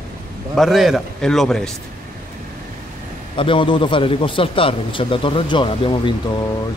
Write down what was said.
Barrera e Lopresti. Abbiamo dovuto fare ricorso al TAR che ci ha dato ragione, abbiamo vinto il